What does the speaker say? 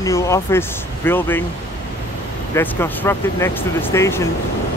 New office building that's constructed next to the station.